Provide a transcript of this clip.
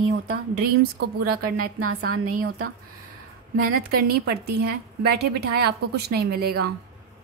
होता, ड्रीम्स को पूरा करना इतना आसान नहीं होता, मेहनत करनी पड़ती है, बैठे बिठाए आपको कुछ नहीं मिलेगा।